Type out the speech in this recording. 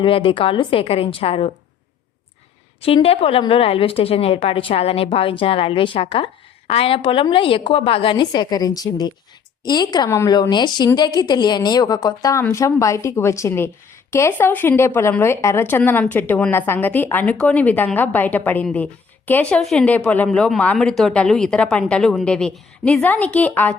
Railway అధికారులు సేకరించారు. షిండే పొలంలో రైల్వే స్టేషన్ ఏర్పాటు చేయాలని భావించిన రైల్వే శాఖ ఆయన పొలంలో ఎక్కువ భాగాన్ని సేకరించింది. ఈ క్రమంలోనే షిండేకి తెలియని ఒక కొత్త అంశం బయటికి వచ్చింది. కేశవ్ షిండే పొలంలో ఎర్రచందనం చెట్టు ఉన్న సంగతి అనుకోని విధంగా బయటపడింది. కేశవ్ షిండే పొలంలో మామిడి తోటలు, ఇతర పంటలు ఉండేవి. నిజానికి ఆ